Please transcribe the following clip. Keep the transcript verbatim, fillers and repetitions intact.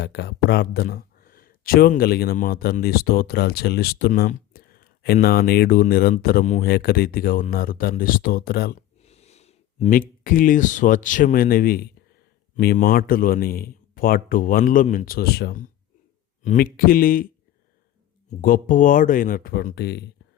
ప్రార్థన. జీవం కలిగిన మా తండ్రి, స్తోత్రాలు చెల్లిస్తున్నాం. అయినా నేడు నిరంతరము ఏకరీతిగా ఉన్నారు తండ్రి, స్తోత్రాలు. మిక్కిలి స్వచ్ఛమైనవి మీ మాటలు అని పార్ట్ వన్లో మేము చూసాం. మిక్కిలి గొప్పవాడు అయినటువంటి.